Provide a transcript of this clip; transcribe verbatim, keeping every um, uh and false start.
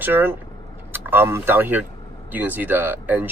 Um, down here you can see the engine.